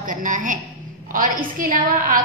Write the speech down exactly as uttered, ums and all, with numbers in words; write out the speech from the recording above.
करना है। और इसके अलावा आप।